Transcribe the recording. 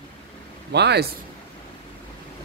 Mas